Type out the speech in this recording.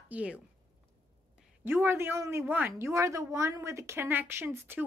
You. You are the only one. You are the one with connections to